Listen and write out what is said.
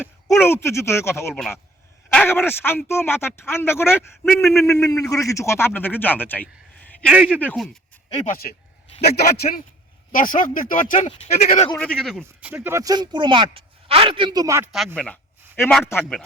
কোনো উত্তেজিত হয়ে কথা বলবো না, একেবারে শান্ত মাথা ঠান্ডা করে মিন মিন মিন মিন মিন মিন করে কিছু কথা আপনাদেরকে জানতে চাই। এই যে দেখুন, এই পাশে দেখতে পাচ্ছেন দর্শক, দেখতে পাচ্ছেন, এদিকে দেখুন, এদিকে দেখুন, দেখতে পাচ্ছেন পুরো মাঠ। আর কিন্তু মাঠ থাকবে না, এই মাঠ থাকবে না।